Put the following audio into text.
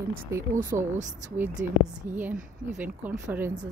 And they also host weddings here, even conferences.